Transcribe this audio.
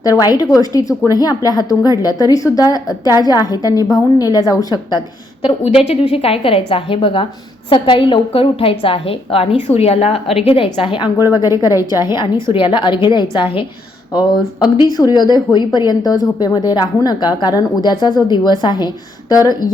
तर वाईट गोष्टी चुकूनही आपल्या हातून घडल्या तरीसुद्धा त्या ज्या आहेत त्या निभावून नेल्या जाऊ शकतात. तर उद्याच्या दिवशी काय करायचं आहे बघा, सकाळी लवकर उठायचं आहे आणि सूर्याला अर्घ्य द्यायचं आहे, आंघोळ वगैरे करायची आहे आणि सूर्याला अर्घ्य द्यायचं आहे. अगदी सूर्योदय होईपर्यंत झोपेमध्ये राहू नका, कारण उद्याचा जो दिवस आहे तर.